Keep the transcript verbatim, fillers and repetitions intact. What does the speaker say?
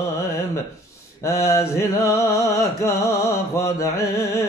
از هلاك خدع.